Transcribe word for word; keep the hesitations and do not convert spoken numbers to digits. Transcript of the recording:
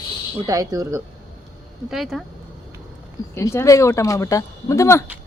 ಊಟ ಆಯ್ತು ಇವ್ರದ್ದು. ಊಟ ಆಯ್ತಾ? ಎಷ್ಟು ಬೇಗ ಊಟ ಮಾಡ್ಬಿಟ್ಟ ಮುದ್ದಮ್ಮ.